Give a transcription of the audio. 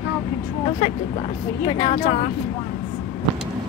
It looks like lip gloss, but now it's off.